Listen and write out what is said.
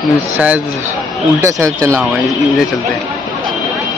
शायद उल्टा शायद चलना होगा, इधर चलते हैं।